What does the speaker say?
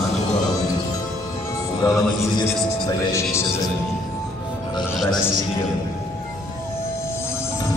Пугала людей, пугала неизвестность, таящаяся за ними. Рождались легенды.